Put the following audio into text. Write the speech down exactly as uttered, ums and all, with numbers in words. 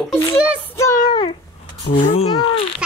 I see a star. Ooh.